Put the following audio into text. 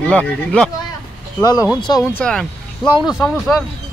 ल ल ल ल, हुन्छ हुन्छ, ल आउनुहोस् आउनुहोस् सर।